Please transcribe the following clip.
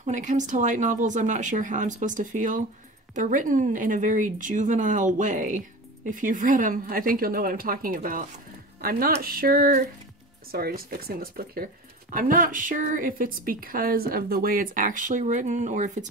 When it comes to light novels, I'm not sure how I'm supposed to feel. They're written in a very juvenile way. If you've read them, I think you'll know what I'm talking about. I'm not sure... Sorry, just fixing this book here. I'm not sure if it's because of the way it's actually written or if it's